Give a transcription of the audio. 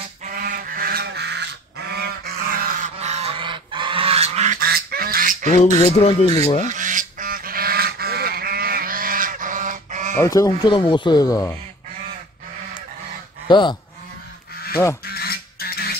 이거 여기 왜 들어앉아 있는 거야? 아니, 제가 훔쳐다 먹었어, 얘가. 자, 자.